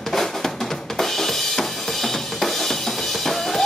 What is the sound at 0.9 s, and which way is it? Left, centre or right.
Drum kit, centre.